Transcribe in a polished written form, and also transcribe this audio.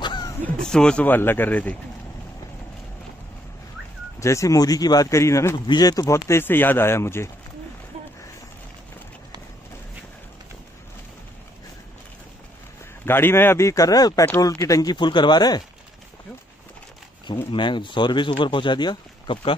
सुबह सुबह हल्ला कर रहे थे। जैसे मोदी की बात करी ना, तो विजय तो बहुत तेज से याद आया मुझे। गाड़ी में अभी कर रहा है, पेट्रोल की टंकी फुल करवा रहा है। क्यों? मैं 100 रुपये से ऊपर पहुंचा दिया कब का।